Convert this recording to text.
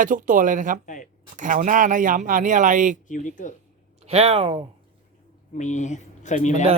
ทุกตัวเลยนะครับ ใช่ แถวหน้านะย้ำนี่อะไรอีก ฮิวดิเกอร์ Hell มีเคยมี เหมือนเดิ มาแล้ว